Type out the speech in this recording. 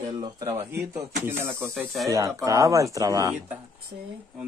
De los trabajitos, aquí tiene la cosecha. Se acaba el trabajo. Sí.